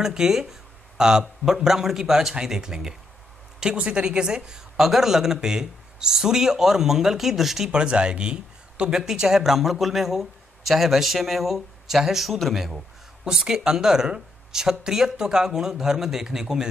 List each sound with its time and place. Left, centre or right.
0.0 s speech: centre
3.7 s speech: right; by 7.7 s centre
7.7 s speech: right